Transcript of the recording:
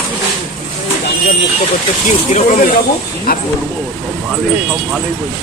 যানজট মুক্ত করতে কি কিরকম? বলবো, সব ভালোই, সব ভালোই বলছি।